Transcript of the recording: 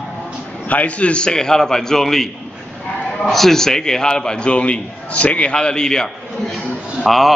还是谁给它的反作用力？是谁给它的反作用力？谁给它的力量？好。